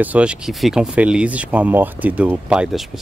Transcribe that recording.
Pessoas que ficam felizes com a morte do pai das pessoas.